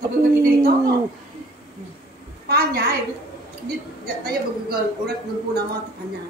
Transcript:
Kita itu. Panjai. Di tanya Google orang ngempu nama tu panjai.